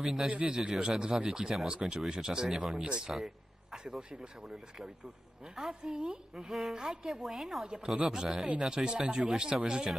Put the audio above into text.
Powinnaś wiedzieć, że 2 wieki temu skończyły się czasy niewolnictwa. Hace 2 siglos se abolió la esclavitud. ¿Ah, sí? Ay, qué bueno. Oye, To dobrze, inaczej spędziłbyś całe życie.